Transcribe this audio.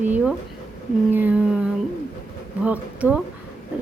প্রিয় ভক্ত।